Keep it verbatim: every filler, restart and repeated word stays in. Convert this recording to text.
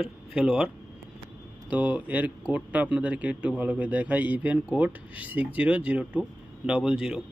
ফেলোয়ার। তো এর কোডটা আপনাদেরকে একটু ভালো করে দেখাই, event code six zero zero two double zero.